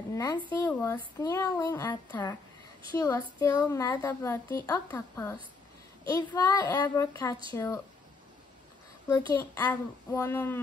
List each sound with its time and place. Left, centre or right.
0.1 s a woman's voice: centre
9.1 s a woman's voice: centre